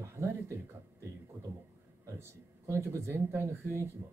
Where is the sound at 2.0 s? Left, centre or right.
Right.